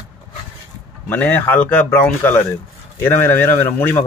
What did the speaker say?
মানে হালকা ব্রাউন কালারের, এরম এরম এরম এরম মুড়ি মাখা।